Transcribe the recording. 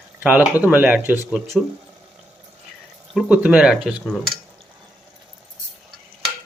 చాలకపోతే మళ్ళీ యాడ్ చేసుకోవచ్చు. ఇప్పుడు కొత్తిమీర యాడ్ చేసుకుందాం.